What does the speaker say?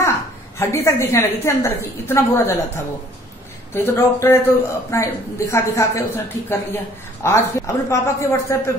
हड्डी तक दिखने लगी थी अंदर की, इतना बुरा जला था वो। तो ये तो डॉक्टर है तो अपना दिखा दिखा के उसने ठीक कर लिया। आज फिर अपने पापा के व्हाट्सएप पे।